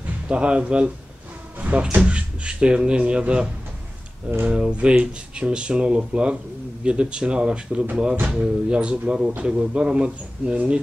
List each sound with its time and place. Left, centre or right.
0.3 s speech: right
4.5 s speech: right